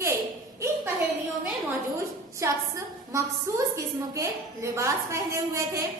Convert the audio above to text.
कि इन पहेलियों में मौजूद शख्स मखसूस किस्म के लिबास पहने हुए थे।